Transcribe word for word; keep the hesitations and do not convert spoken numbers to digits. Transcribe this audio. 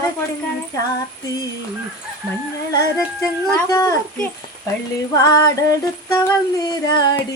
ചാത്തി മഞ്ഞളരച്ചങ്ങു ചാത്തി പള്ളിവാടെടുത്തവൾ നീരാടി.